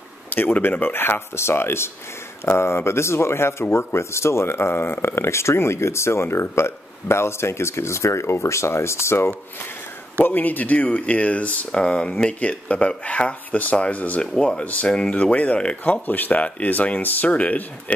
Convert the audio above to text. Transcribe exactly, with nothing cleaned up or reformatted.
It would have been about half the size. Uh, but this is what we have to work with. It's still an, uh, an extremely good cylinder, but ballast tank is, is very oversized. So what we need to do is um, make it about half the size as it was. And the way that I accomplished that is I inserted